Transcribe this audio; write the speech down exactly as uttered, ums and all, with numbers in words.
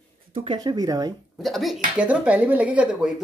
तू कैसे पी रहा भाई? मुझे अभी कहते रहो, पहले में लगेगा तेरे को एक।